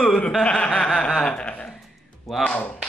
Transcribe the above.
Wow.